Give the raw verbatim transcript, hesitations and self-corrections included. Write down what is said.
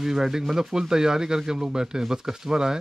Wedding मतलब full तैयारी करके हम लोग बैठे हैं, बस कस्टमर आए।